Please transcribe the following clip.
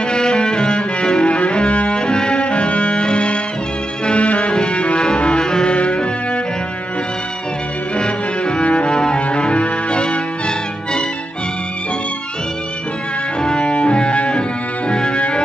(no speech)